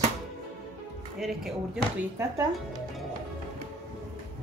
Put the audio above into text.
Bereke uburyo tuyikata.